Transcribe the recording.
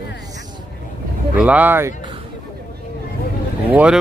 Like, what